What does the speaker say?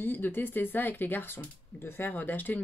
De tester ça avec les garçons, d'acheter une